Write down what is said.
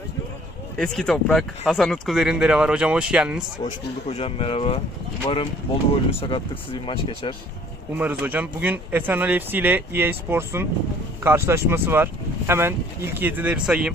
Eski toprak Hasan Utku Derindere var. Hocam hoş geldiniz. Hoş bulduk hocam, merhaba. Umarım bol gollü sakatlıksız bir maç geçer. Umarız hocam. Bugün Eternal FC ile EA Sports'un karşılaşması var. Hemen ilk yedileri sayayım.